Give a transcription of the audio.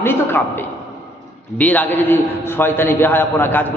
তো কাঁপবে। বিয়ের আগে যদি শয়তানি বেহায়াপনা কাজগুলো।